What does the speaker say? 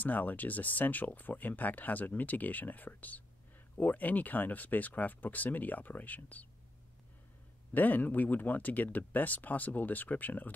Knowledge is essential for impact hazard mitigation efforts, or any kind of spacecraft proximity operations. Then we would want to get the best possible description of